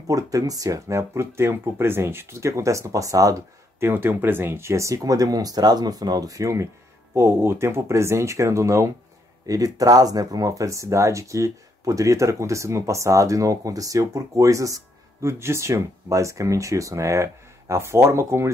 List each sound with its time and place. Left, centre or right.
0.0 s speech: right
3.8 s speech: right
9.5 s speech: right
15.2 s speech: right